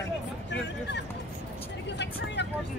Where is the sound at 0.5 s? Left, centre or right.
Left.